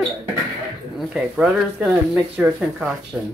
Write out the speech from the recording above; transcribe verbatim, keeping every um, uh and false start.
Okay, brother's gonna mix your concoction.